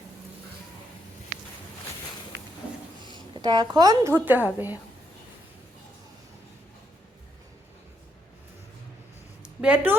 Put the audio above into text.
এটা এখন ধুতে হবে। বেটু।